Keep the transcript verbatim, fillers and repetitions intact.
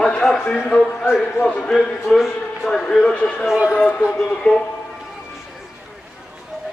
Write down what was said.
Match achttien, ook eigen klasse veertien plus. Kijken of hier ook zo snel uit uitkomt in de top.